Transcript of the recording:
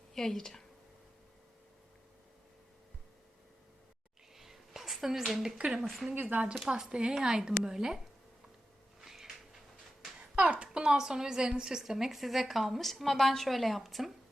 Yayacağım. Pastanın üzerindeki kremasını güzelce pastaya yaydım böyle. Artık bundan sonra üzerini süslemek size kalmış ama ben şöyle yaptım.